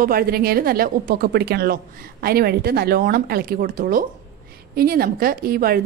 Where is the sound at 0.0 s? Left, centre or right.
Right.